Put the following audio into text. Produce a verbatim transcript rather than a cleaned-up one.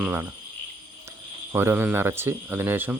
ഓരോന്നും നിറച്ച് അതിനുശേഷം.